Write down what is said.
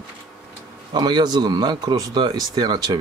Ama yazılımla cross'u da isteyen açabilir.